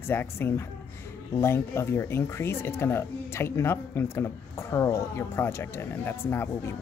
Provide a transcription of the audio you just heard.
Exact same length of your increase, it's going to tighten up and it's going to curl your project in, and that's not what we